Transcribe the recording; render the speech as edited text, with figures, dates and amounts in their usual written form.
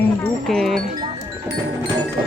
Duque.